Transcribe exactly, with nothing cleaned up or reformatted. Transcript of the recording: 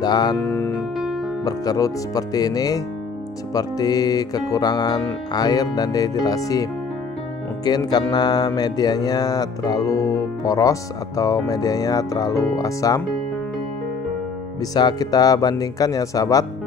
Dan berkerut seperti ini, seperti kekurangan air dan dehidrasi. Mungkin karena medianya terlalu poros atau medianya terlalu asam. Bisa kita bandingkan ya sahabat.